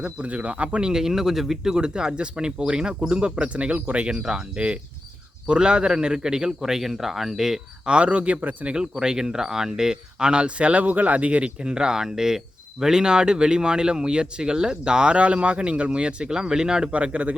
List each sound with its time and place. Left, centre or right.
0.0 s speech: right
0.8 s a man's voice: centre
4.2 s a man's voice: centre
7.9 s speech: right
8.7 s speech: right
11.6 s a man's voice: centre
16.9 s speech: right